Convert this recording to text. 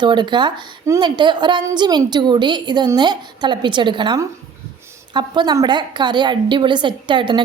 കൊടുക്കുക. എന്നിട്ട് ഒരു 5 മിനിറ്റ് കൂടി ഇതൊന്ന് തിളപ്പിച്ചെടുക്കണം. അപ്പോൾ നമ്മുടെ കറി അടിപൊളി സെറ്റായിട്ട് തന്നെ.